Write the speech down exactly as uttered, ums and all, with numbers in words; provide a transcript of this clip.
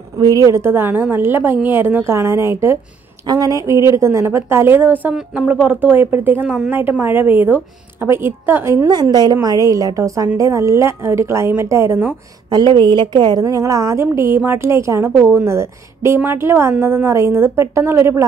Video എടുത്തതാണ്. നല്ല ഭംഗിയായിരുന്നു കാണാനായിട്ട്. അങ്ങനെ വീഡിയോ എടുക്കുന്നതാണ്. അപ്പോൾ തലേ ദിവസം നമ്മൾ പുറത്ത് പോയപ്പോഴത്തേക്കും നന്നായിട്ട് മഴ പെയ്തു. അപ്പോൾ ഇത്ത ഇന്ന് എന്തായാലും മഴയില്ല കേട്ടോ. സൺഡേ നല്ല ഒരു ക്ലൈമറ്റായിരുന്നു, നല്ല വെയിലൊക്കെ ആയിരുന്നു. ഞങ്ങൾ ആദ്യം ഡിമാർട്ടിലേക്കാണ് പോകുന്നത്. ഡിമാർട്ടിൽ വന്നതെന്ന് പറയുന്നത് പെട്ടെന്നുള്ളൊരു പ്ലാ